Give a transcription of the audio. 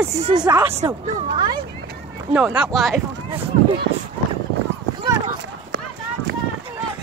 This is awesome. No, live? No, not live.